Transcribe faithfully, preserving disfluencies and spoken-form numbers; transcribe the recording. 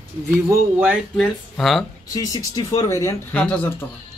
Vivo Y twelve হা three sixty four variant, সাত হাজাৰ টকা।